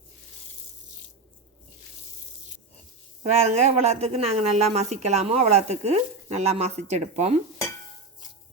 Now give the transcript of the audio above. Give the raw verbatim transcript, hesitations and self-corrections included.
பாருங்க, இவ்வளோத்துக்கு நாங்கள் நல்லா மசிக்கலாமோ அவ்வளோத்துக்கு நல்லா மசிச்செடுப்போம்.